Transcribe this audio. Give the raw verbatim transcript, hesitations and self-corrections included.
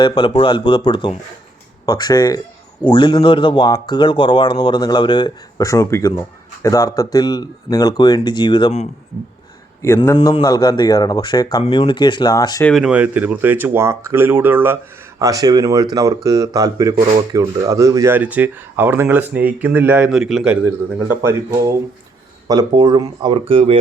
പലപ്പോഴും അത്ഭുതപ്പെടുത്തും. പക്ഷേ ഉള്ളിൽ നിന്ന് വരുന്ന വാക്കുകൾ കുറവാണെന്ന് പറഞ്ഞ് നിങ്ങളവരെ വിഷമിപ്പിക്കുന്നു. യഥാർത്ഥത്തിൽ നിങ്ങൾക്ക് വേണ്ടി ജീവിതം എന്നെന്നും നൽകാൻ തയ്യാറാണ്. പക്ഷേ കമ്മ്യൂണിക്കേഷൻ, ആശയവിനിമയത്തിൽ, പ്രത്യേകിച്ച് വാക്കുകളിലൂടെയുള്ള ആശയവിനിമയത്തിന് അവർക്ക് താല്പര്യക്കുറവൊക്കെയുണ്ട്. അത് വിചാരിച്ച് അവർ നിങ്ങളെ സ്നേഹിക്കുന്നില്ല എന്നൊരിക്കലും കരുതരുത്. നിങ്ങളുടെ പരിഭവവും പലപ്പോഴും അവർക്ക്.